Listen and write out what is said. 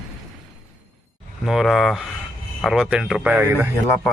168 ರೂಪಾಯಿ ಆಗಿದೆ. ಎಲ್ಲಪ್ಪ.